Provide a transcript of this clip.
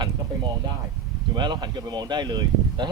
หันกลับไปมองได้ถูกไหมเราหันกลับไปมองได้เลยแต่ถ้า